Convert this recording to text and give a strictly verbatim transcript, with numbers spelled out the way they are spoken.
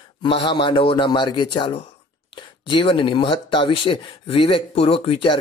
મહામાનવોના માર્ગે ચાલો. જીવનની મહત્તા વિશે વિવેકપૂર્વક વિચાર.